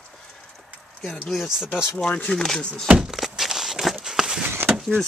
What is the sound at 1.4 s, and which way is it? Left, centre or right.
Speech, centre.